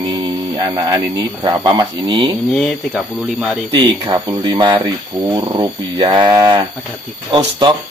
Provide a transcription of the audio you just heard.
Ini anakan ini berapa, Mas, ini? Ini 35.000. Rp35.000. Ada tiga. Oh, stok.